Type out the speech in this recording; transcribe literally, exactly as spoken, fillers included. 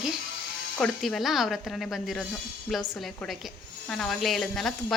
ಕೊಡ್ತೀವಲ್ಲ, ಅವ್ರ ಹತ್ರನೇ ಬಂದಿರೋದು ಬ್ಲೌಸ್ ಹೊಲಿಯಕ್ಕೆ ಕೊಡೋಕ್ಕೆ. ನಾನು ಆವಾಗಲೇ ಹೇಳಿದ್ನಲ್ಲ, ತುಂಬ.